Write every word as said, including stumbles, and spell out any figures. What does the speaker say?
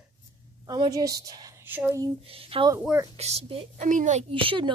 I'm gonna just show you how it works a bit. I mean, like, you should know.